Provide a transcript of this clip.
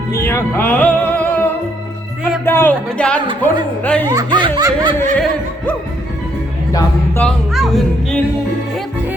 เมียเขา เดาก็ยานคนได้ยิน จำต้องคืนกิน ทิพ